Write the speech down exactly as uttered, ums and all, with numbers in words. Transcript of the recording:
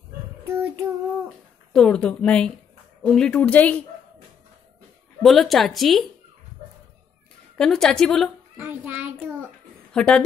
तोड़ दो। नहीं, उंगली टूट जाएगी। बोलो चाची, कन्नू चाची बोलो। हटा।